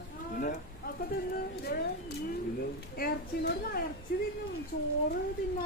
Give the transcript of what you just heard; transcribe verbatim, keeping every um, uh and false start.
പിന്നെ ഒക്കെ തിന്ന്. ദേ, ഉം. ഇറച്ചിനോട് ഇറച്ചി തിന്നും, ചോറ് തിന്നാ.